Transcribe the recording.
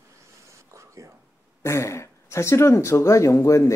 그러게요. 네. 사실은 제가 연구한